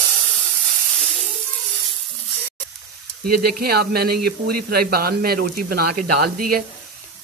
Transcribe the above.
ये देखें आप, मैंने ये पूरी फ्राई पान में रोटी बना के डाल दी है।